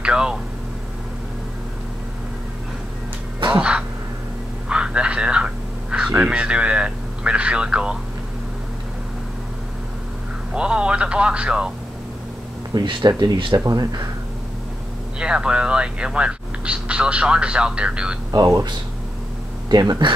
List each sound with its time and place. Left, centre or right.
0.0 s a sound: centre
4.6 s radio: centre
10.5 s speech: centre
12.7 s speech: right
13.7 s speech: right
15.1 s speech: centre
18.3 s speech: right
19.7 s speech: right